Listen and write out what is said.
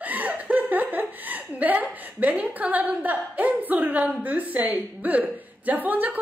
Ve benim kanalımda en zorlandığı şey bu. Japonca.